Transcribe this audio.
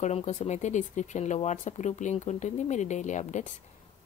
కోసం అయితే డిస్క్రిప్షన్లో WhatsApp group link ఉంటుంది. మీరు డైలీ అప్డేట్స్.